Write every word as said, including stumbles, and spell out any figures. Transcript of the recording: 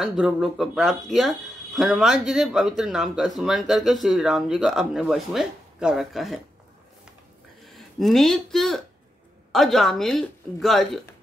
ध्रुवलोक को प्राप्त किया। हनुमान जी ने पवित्र नाम का स्मरण करके श्री राम जी को अपने वश में कर रखा है। नीच अजामिल गज।